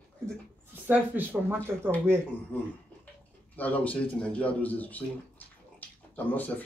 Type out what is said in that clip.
Sell fish for market or where? Mm-hmm. That's how we say it in Nigeria those days. We say, I'm not selfish.